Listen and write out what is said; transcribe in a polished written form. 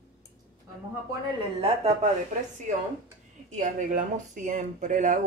Vamos a ponerle la tapa de presión y arreglamos siempre la